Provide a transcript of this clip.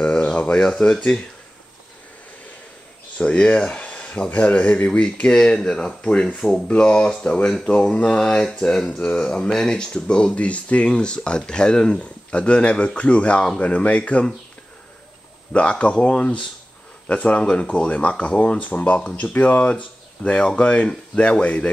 Havaiya 30. So yeah, I've had a heavy weekend and I put in full blast. I went all night and I managed to build these things. I don't have a clue how I'm going to make them. The Akka horns, that's what I'm going to call them, Akka horns from Balkan Shipyards. They are going their way.